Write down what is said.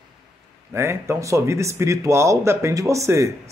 Né? Então, sua vida espiritual depende de você.